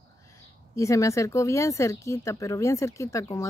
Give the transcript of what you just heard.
Y se me acercó bien cerquita, pero bien cerquita, como a